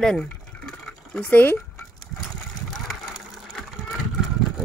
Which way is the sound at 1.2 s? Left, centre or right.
Left.